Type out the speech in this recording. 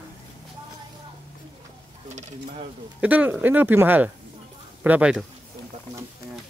Itu lebih mahal tuh. Ini lebih mahal. Berapa itu? 46,5.